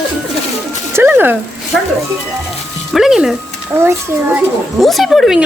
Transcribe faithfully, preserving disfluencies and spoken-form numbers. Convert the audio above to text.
சொல்லுங்க. விளங்கல. ஊசி போடுவீங்க.